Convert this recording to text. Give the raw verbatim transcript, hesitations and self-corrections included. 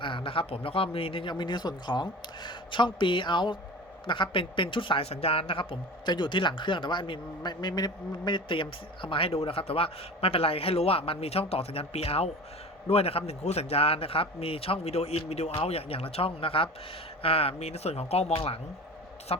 อ่านะครับผมแล้วก็มียังมีในส่วนของ ช่อง Pre out นะครับเป็นเป็นชุดสายสัญญาณนะครับผมจะอยู่ที่หลังเครื่องแต่ว่าแอดมินไม่ไม่ไม่ได้ไม่ได้เตรียมเอามาให้ดูนะครับ แต่ว่าไม่เป็นไรให้รู้ว่ามันมีช่องต่อสัญญาณ Pre out ด้วยนะครับหนึ่งคู่สัญญาณนะครับ มีช่อง video in video out อย่างอย่างละช่องนะครับ อ่ามีในส่วนของกล้องมองหลัง ซับ